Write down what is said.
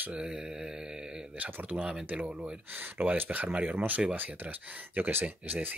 Desafortunadamente lo va a despejar Mario Hermoso y va hacia atrás. Yo qué sé, es decir,